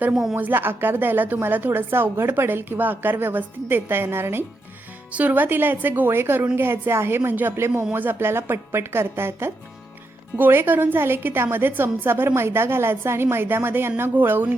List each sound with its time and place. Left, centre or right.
0.1 s a woman's voice: centre
0.3 s a woman's voice: right